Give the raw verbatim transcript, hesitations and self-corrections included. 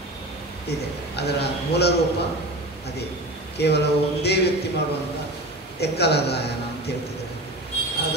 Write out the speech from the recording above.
ಇದೆ. ಅದರ ಮೂಲ ರೂಪ ಅದೇ. ಕೇವಲ ಒಂದೇ ವ್ಯಕ್ತಿ ಮಾಡುವಂಥ ಎಕ್ಕಲ ಗಾಯನ ಅಂತ ಹೇಳ್ತಿದ್ದಾರೆ. ಆಗ.